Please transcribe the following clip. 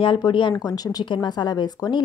ధనియాల పొడి అండ్ కొంచెం చికెన్ మసాలా వేసుకొని.